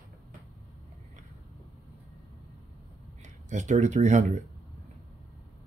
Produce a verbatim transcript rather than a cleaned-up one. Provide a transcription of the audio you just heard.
That's thirty-three hundred.